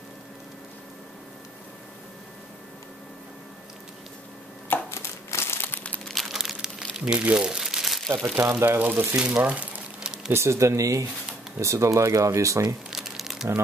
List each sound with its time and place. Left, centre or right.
4.9 s crumpling: left
6.0 s crumpling: centre
7.2 s crumpling: centre
8.4 s speech: right
10.0 s a sound: centre
10.3 s speech: right
12.9 s crumpling: centre